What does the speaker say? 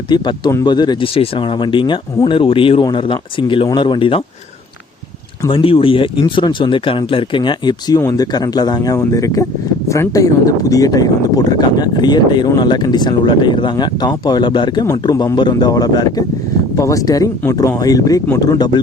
19 registration ஆன வண்டிங்க. Owner ஒரே ஒரு ஓனர் தான், சிங்கிள் ஓனர் வண்டி தான். வண்டியுடைய இன்சூரன்ஸ் வந்து கரண்ட்டில் இருக்குங்க. எஃப்சியும் வந்து கரண்ட்டில் தாங்க வந்து இருக்குது. ஃப்ரண்ட் டயர் வந்து புதிய டயர் வந்து போட்டிருக்காங்க. ரியர் டயரும் நல்ல கண்டிஷனில் உள்ள டயர் தாங்க. டாப் அவைலபிளாக இருக்குது மற்றும் பம்பர் வந்து அவைலபிளாக இருக்குது. பவர் ஸ்டேரிங் மற்றும் ஆயில் பிரேக் மற்றும் டபுள்.